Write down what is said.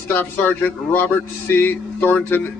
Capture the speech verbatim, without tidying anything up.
Staff Sergeant Robert C. Thornton.